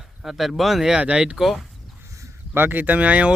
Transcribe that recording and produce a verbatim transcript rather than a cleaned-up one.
અત્યારે બંધ હે આ ઝાટકો. બાકી તમે અહીંયા.